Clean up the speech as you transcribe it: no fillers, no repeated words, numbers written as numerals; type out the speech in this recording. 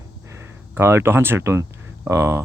가을 또 한철 또.